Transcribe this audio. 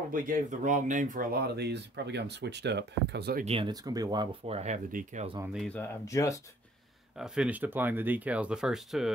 Probably gave the wrong name for a lot of these. Probably got them switched up because, again, it's going to be a while before I have the decals on these. I've just finished applying the decals, the first